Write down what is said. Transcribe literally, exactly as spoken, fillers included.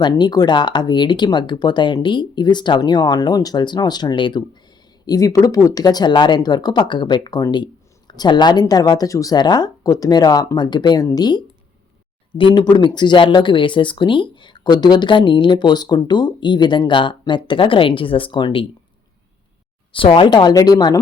ఇవన్నీ కూడా ఆ వేడికి మగ్గిపోతాయండి. ఇవి స్టవ్ని ఆన్లో ఉంచవలసిన అవసరం లేదు. ఇవి ఇప్పుడు పూర్తిగా చల్లారేంత వరకు పక్కకు పెట్టుకోండి. చల్లారిన తర్వాత చూసారా, కొత్తిమీర మగ్గిపోయి ఉంది. దీన్ని ఇప్పుడు మిక్సీ జార్లోకి వేసేసుకుని కొద్ది కొద్దిగా నీళ్ళని పోసుకుంటూ ఈ విధంగా మెత్తగా గ్రైండ్ చేసేసుకోండి. సాల్ట్ ఆల్రెడీ మనం.